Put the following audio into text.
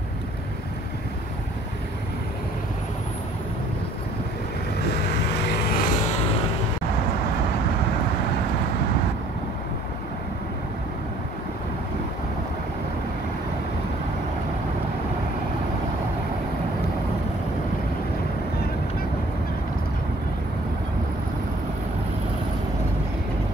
(no speech)